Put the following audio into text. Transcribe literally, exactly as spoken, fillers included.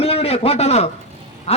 தமிழனுடைய கோட்டை தான்.